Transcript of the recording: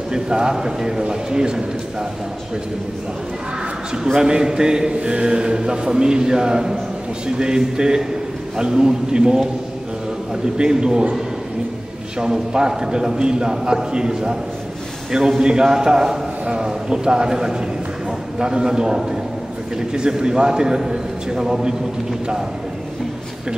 Proprietà, perché era la chiesa intestata a queste Mozzate. Sicuramente la famiglia possidente all'ultimo, adibendo diciamo, parte della villa a chiesa, era obbligata a dotare la chiesa, no? Dare una dote, perché le chiese private c'era l'obbligo di dotarle. Per